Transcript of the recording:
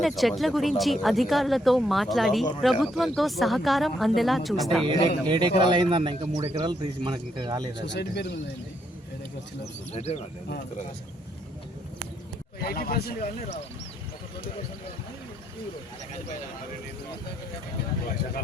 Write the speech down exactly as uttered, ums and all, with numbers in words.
చెట్ల గురించి అధికారులతో మాట్లాడి ప్రభుత్వంతో సహకారం అందేలా చూస్తా. ఏడు ఏడు ఎకరాలు అయిందన్న, ఇంకా మూడు ఎకరాలు తీసి మనకి ఇంకా కాలేదు. సొసైటీ పేరు మీద అయింది ఏడు ఎకరాల చిల్లర. ఎయిటీ పర్సెంట్ కానీ రావాలి, ఒక ట్వంటీ పర్సెంట్ కానీ.